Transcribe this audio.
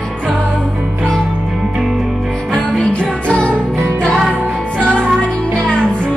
Crawl. I'll be curled up, so hiding out.